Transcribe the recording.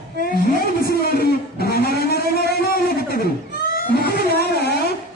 ಏನ್ ಬಿಸಿಲು ನೋಡ್ರಿ, ರಣ ರಣ ರಣ ರಣ ಅನ್ನಕತ್ತದ್ರಿ. ಮುಖದ ಮ್ಯಾಲ.